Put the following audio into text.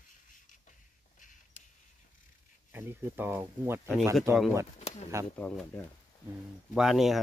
อันนี้คือต่องวด อันนี้คือต่องวด ครับ อันนี้คือต่องวดเด้อ บาดนี้คร